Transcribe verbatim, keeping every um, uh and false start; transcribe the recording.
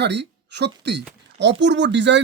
শাড়ি সত্যি অপূর্ব ডিজাইন।